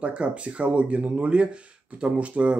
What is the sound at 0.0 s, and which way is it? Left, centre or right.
A man's voice, right.